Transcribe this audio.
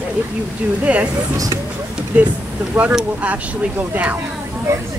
If you do this, the rudder will actually go down.